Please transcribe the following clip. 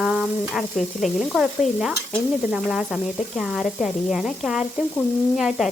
അടച്ചു വെച്ചില്ലെങ്കിലും കുഴപ്പമില്ല. എന്നിട്ട് നമ്മൾ ആ സമയത്ത് ക്യാരറ്റ് അരിയുകയാണ്. ക്യാരറ്റും കുഞ്ഞായിട്ട്.